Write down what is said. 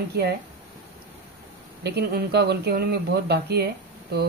किया है, लेकिन उनका 1K होने में बहुत बाकी है। तो।